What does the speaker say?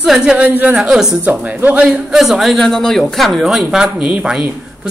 自然界氨基酸才20种哎，如果20种氨基酸当中有抗原会引发免疫反应，不。